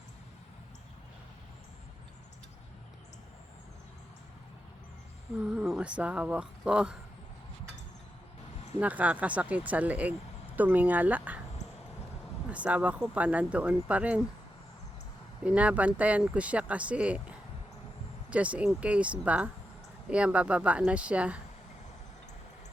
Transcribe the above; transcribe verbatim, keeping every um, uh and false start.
Ang asawa ko. Nakakasakit sa leeg. Tumingala. Asawa ko pa nandoon pa rin. Binabantayan ko siya kasi just in case ba. Ayan, bababa na siya.